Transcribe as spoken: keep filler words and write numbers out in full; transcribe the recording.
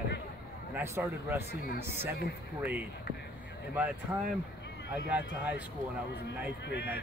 And I started wrestling in seventh grade. And by the time I got to high school and I was in ninth grade, and I